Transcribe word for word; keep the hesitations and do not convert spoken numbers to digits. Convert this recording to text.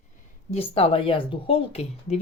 Дістала я з духовки.